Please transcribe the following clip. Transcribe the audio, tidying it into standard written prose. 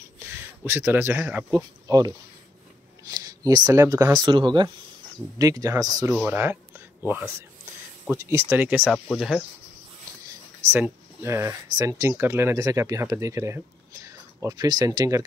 उसी तरह जो है आपको। और ये स्लैब कहाँ शुरू होगा, ब्रिक जहाँ से शुरू हो रहा है वहाँ से कुछ इस तरीके से आपको जो है सेंटरिंग कर लेना, जैसे कि आप यहाँ पे देख रहे हैं। और फिर सेंटरिंग करके।